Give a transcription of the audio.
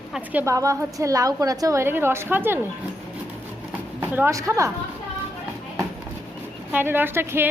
আজকে বাবা হচ্ছে লাউ করেছে। ওইটা কি রস খাওয়ার জন্যে? রস খাবা? হ্যাঁ, রসটা খেয়ে।